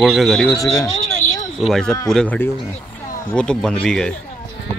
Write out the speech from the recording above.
के घर ही हो चुके हैं तो भाई साहब पूरे घड़ी हो गए, वो तो बंद भी गए।